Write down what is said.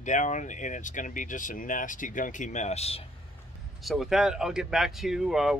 Down, and it's going to be just a nasty gunky mess. So with that, I'll get back to you.